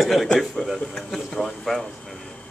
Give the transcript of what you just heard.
Got a gift for that, man. Just drawing fouls.